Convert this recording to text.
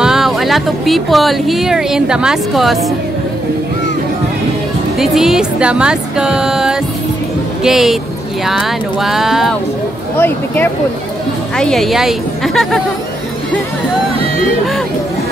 Wow, a lot of people here in Damascus. This is Damascus Gate. Yan, wow. Oy, be careful. Ay, ay, ay.